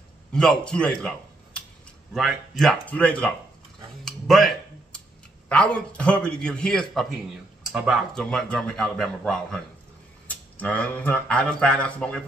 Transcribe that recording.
No, 2 days ago. Right? Yeah, 2 days ago. But I want hubby to give his opinion about the Montgomery, Alabama brawl, honey. I done find out some more information.